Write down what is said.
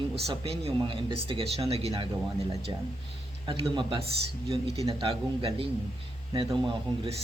Usapin yung mga investigasyon na ginagawa nila dyan. At lumabas yung itinatagong galing na itong mga.